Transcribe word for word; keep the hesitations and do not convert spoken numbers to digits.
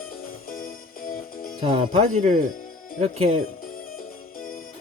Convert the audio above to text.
자, 바지를 이렇게.